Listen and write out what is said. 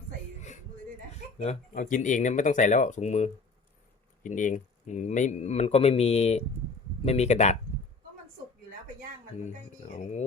ใส่ถุงมือด้วยนะ เนอะเอากินเองเนี่ยไม่ต้องใส่แล้วถุงมือ กินเองไม่มันก็ไม่มีกระดาษ ก็มันสุกอยู่แล้วไปย่างมันก็นี่ เอา